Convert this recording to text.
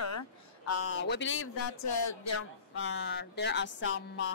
We believe that there are some.